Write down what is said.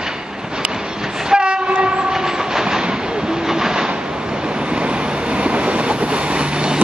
(no speech)